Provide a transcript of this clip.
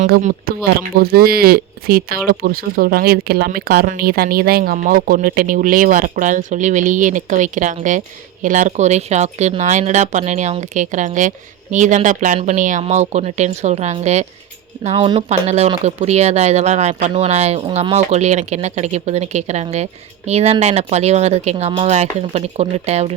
அங்கே முத்து வரும்போது சீதாவோட புருஷன் சொல்கிறாங்க, இதுக்கு எல்லாமே காரணம் நீ தான், நீ தான் எங்கள் அம்மாவை கொன்னுட்ட, நீ உள்ளே வரக்கூடாதுன்னு சொல்லி வெளியே நிற்க வைக்கிறாங்க. எல்லாருக்கும் ஒரே ஷாக்கு. நான் என்னடா பண்ணேன்னு அவங்க கேட்குறாங்க. நீ தான்டா பிளான் பண்ணி என் அம்மாவை கொன்னுட்டேன்னு சொல்கிறாங்க. நான் ஒன்றும் பண்ணலை, உனக்கு புரியாதா, இதெல்லாம் நான் பண்ணுவேனா, உங்கள் அம்மாவை கொல்லி எனக்கு என்ன கிடைக்க போகுதுன்னு கேட்குறாங்க. நீ தான்டா என்னை பழி வாங்குறதுக்கு எங்கள் அம்மாவை ஆக்சிடென்ட் பண்ணி கொன்னுட்ட அப்படின்னு.